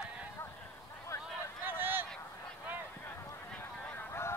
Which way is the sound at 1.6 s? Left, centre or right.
Right.